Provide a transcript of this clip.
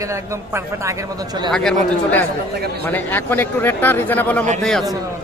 একদম পারফেক্ট আগের মতো চলে আসবে। আগের মতো চলে আসবে, মানে এখন একটু রেটটা রিজনেবলের মধ্যেই আছে।